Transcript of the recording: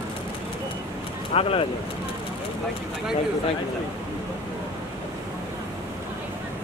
आग लगा दिया। Thank you, thank you.